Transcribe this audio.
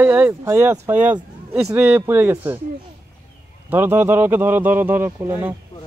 এই ফাইয়াজ ফাইয়াজ, ইস রে পড়ে গেছে। ধরো ধরো ধরো ওকে, ধরো ধরো ধরো, কোলে নাও।